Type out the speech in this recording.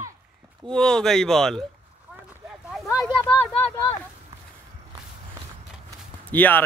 वो गई बॉल यार।